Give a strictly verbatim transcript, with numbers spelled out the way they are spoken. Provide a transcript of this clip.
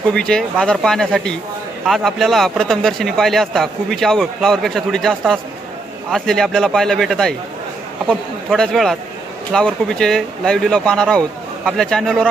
कोबीचे बाजार पाहण्यासाठी आज आपल्याला प्रथमदर्शनी पाहिले असता कोबीची आवक फ्लावरपेक्षा थोडी जास्त अस असलेली आपल्याला पाहायला भेटत आहे. आपण थोड्याच वेळात फ्लावर कोबीचे लाईव्ह लिलाव पाहणार आहोत. आपल्या चॅनलवर.